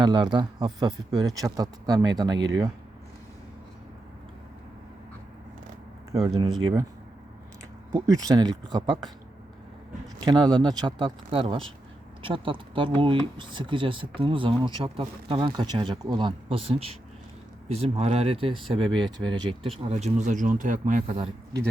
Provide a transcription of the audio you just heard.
Kenarlarda hafif hafif böyle çatlaklıklar meydana geliyor. Gördüğünüz gibi. Bu 3 senelik bir kapak. Kenarlarında çatlaklıklar var. Çatlaklıklar, bu sıkıca sıktığımız zaman o çatlaklıklardan kaçacak olan basınç bizim hararete sebebiyet verecektir. Aracımızda conta yakmaya kadar gider.